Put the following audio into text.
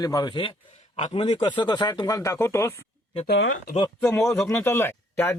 मारुशी आतमध्ये कसं कसं आहे तुम्हाला दाखवतोस. तिथं रोजचं मोह झोपणं चालू आहे त्या.